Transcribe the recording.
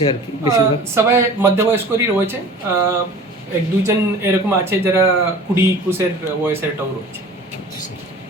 আর কি বেশিরভাগ? সবাই মধ্যবয়স্করই রয়েছে। এক দুইজন এরকম আছে যারা 20-21-এর বয়সেরটাও রয়েছে।